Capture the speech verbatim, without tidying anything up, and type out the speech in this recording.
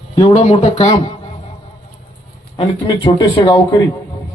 एवढं मोठं काम आणि तुम्ही छोटेसे गावकरी.